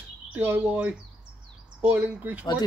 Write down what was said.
DIY oil and grease. I did.